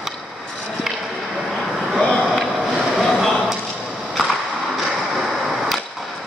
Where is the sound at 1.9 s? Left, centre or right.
Centre.